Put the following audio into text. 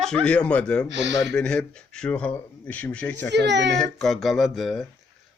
Uyuyamadım. Bunlar beni hep şu Şimşek Çakar beni hep gagaladı.